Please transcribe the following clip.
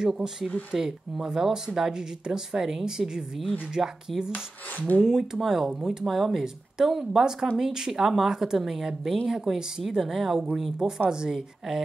Eu consigo ter uma velocidade de transferência de vídeo, de arquivos muito maior mesmo. Então, basicamente, a marca também é bem reconhecida, né, a Ugreen, por fazer